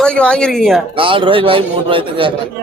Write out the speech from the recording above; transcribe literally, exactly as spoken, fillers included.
ரூபாய்க்கு வாங்கியிருக்கீங்க? நாலு ரூபாய்க்கு வாங்கி மூணு ரூபாய்க்கு கேட்குறேன்.